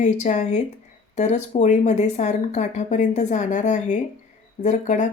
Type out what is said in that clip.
घ्यायच्या आहेत, तरच पोळीमध्ये सारण काठापर्यंत जाणार आहे. जर कडा